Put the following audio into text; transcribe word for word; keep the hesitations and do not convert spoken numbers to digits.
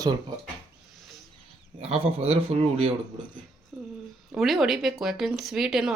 ಸ್ವಲ್ಪ half of ಆದರೆ full ಹುಳಿ ಹೊಡೆದ್ಬಿಡುತ್ತೆ. ಹುಳಿ ಹೊಡಿಬೇಕು, ಯಾಕಂದ್ರೆ ಸ್ವೀಟ್ ಏನೋ.